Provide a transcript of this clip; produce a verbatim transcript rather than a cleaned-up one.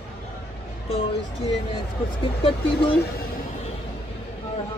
तो इसलिए मैं इसको स्किप करती हूँ। और।